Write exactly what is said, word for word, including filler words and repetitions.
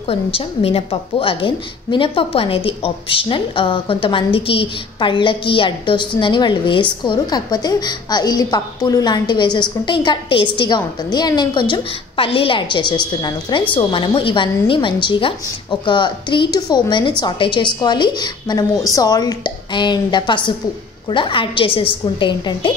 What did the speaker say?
కొంచెం మినపప్పు, అగైన్ మినపప్పు అనేది ఆప్షనల్. కొంతమందికి పళ్ళకి అడ్డొస్తుందని వాళ్ళు వేసుకోరు, కాకపోతే ఇల్లి పప్పులు లాంటివి వేసేసుకుంటే ఇంకా టేస్టీగా ఉంటుంది. అండ్ నేను కొంచెం పల్లీలు యాడ్ చేసేస్తున్నాను ఫ్రెండ్స్. సో మనము ఇవన్నీ మంచిగా ఒక three to four minutes saute చేసుకోవాలి. మనము సాల్ట్ అండ్ పసుపు కూడా యాడ్ చేసేసుకుంటే ఏంటంటే.